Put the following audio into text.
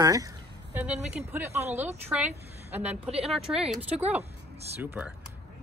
And then we can put it on a little tray and then put it in our terrariums to grow. Super.